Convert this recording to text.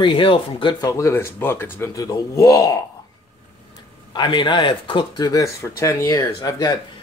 Hill from Goodfelt. Look at this book. It's been through the wall. I mean, I have cooked through this for 10 years. I've got